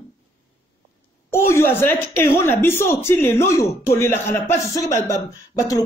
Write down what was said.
Oyo azalaki héros na biso ti lelo oyo tolelaka na mpasi soki bato.